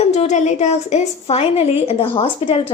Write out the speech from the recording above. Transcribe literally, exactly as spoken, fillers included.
To Telly Talks is finally இந்த hospital.